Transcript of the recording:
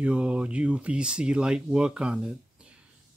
Your UVC light work on it.